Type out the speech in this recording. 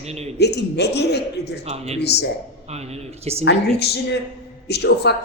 Öyle. Peki ne gereklidir kulise? Aynen öyle. Kesinlikle. Hani lüksünü işte ufak.